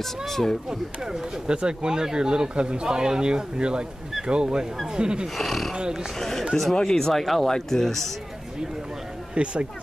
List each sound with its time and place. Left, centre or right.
0.0 s speech: centre
0.7 s speech: right
5.4 s speech: centre
5.8 s speech: centre
6.1 s speech: centre
9.3 s speech: right